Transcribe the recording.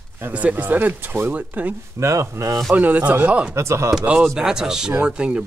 And is that a toilet thing? No, no. Oh, no, that's a hub. That's a hub. That's a smart thing to